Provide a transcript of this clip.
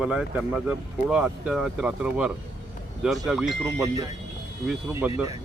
आहे. त्यांना जर थोडं आजच्या आज रात्रभर जर त्या 20 रूम बंद, 20 रूम बंद.